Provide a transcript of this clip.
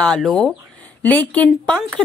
लो, लेकिन पंख।